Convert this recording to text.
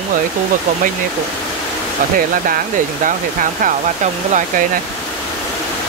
Ở khu vực của mình thì cũng có thể là đáng để chúng ta có thể tham khảo và trồng cái loài cây này.